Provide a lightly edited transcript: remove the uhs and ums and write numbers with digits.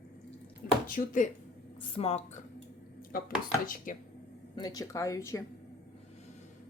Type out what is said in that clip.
Відчути смак капусточки, не чекаючи.